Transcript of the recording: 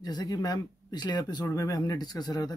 जैसे कि मैम पिछले एपिसोड में भी हमने डिस्कस करा था।